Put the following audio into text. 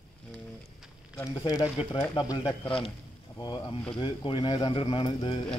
രണ്ട് side egg tray double ഡെക്കറാണ്. അപ്പോൾ 50 കോഴീനെ ഏതാണ്ട് ഇടണാണ് ഇത്.